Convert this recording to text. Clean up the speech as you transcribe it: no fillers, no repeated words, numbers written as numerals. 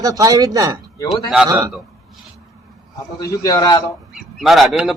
તો થાય એવી રીતના. એવું થાય? ના તો. આ તો શું કહેવાય આ તો? મારા આઢું.